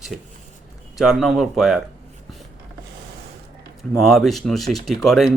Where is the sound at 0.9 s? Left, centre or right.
Centre.